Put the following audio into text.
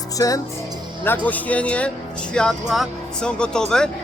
Sprzęt, nagłośnienie, światła są gotowe.